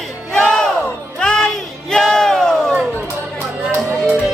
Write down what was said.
โย ชัยโย